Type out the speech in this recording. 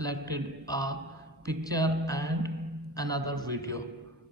Selected a picture and another video.